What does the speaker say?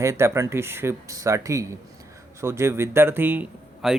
आहेत अप्रेंटिसशिपसाठी. सो जे विद्यार्थी